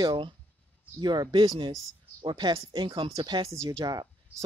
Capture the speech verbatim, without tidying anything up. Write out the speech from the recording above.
Your business or passive income surpasses your job. So